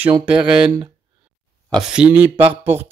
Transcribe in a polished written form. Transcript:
Pérenne a fini par porter.